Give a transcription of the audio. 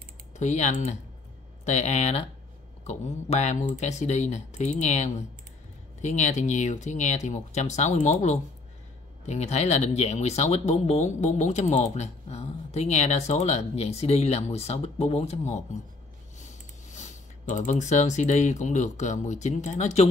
Thúy Anh nè, TA đó cũng 30 cái CD nè. Thúy Nga, Thúy Nga thì nhiều, Thúy Nga thì 161 luôn. Thì người thấy là định dạng 16 bit 44 44.1 nè. Đó. Thúy Nga đa số là định dạng CD là 16 bit 44.1. Rồi Vân Sơn CD cũng được 19 cái. Nói chung.